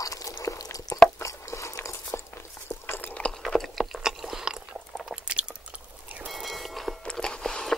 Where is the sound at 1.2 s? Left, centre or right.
Left.